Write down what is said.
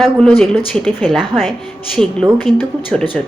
গুলো যেগুলো ছেটে ফেলা হয় সেগুলোও কিন্তু খুব ছোট ছোট।